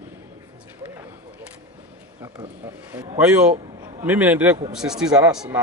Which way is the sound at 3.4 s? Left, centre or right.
Right.